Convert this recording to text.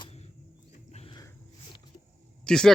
तिसऱ्या.